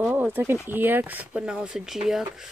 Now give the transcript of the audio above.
Oh, it's like an EX, but now it's a GX.